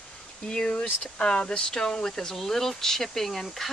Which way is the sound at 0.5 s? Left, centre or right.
Left.